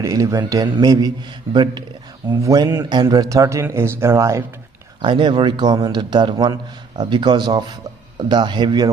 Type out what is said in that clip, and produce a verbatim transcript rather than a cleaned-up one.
eleven, ten maybe, but when Android thirteen is arrived, I never recommended that one uh, because of the heavier.